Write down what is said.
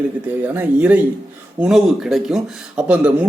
தேவையான இறை உணவு கிடைக்கும். அப்போ அந்த